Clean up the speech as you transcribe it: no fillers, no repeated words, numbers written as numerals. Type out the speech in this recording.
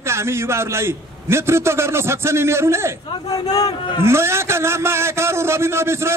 हामी युवाहरूलाई नेतृत्व गर्न सक्छन् यिनीहरूले? नयाँका नाममा आएकाहरू रविन्द्र मिश्र।